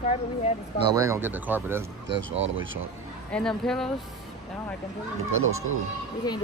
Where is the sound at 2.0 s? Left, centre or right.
Right.